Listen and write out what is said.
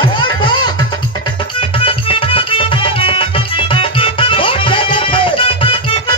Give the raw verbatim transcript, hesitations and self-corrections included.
अरे वाह! वाह, क्या बात है।